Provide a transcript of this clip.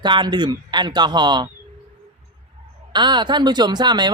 การดื่มแอลกอฮอล์ ท่านผู้ชมทราบไหม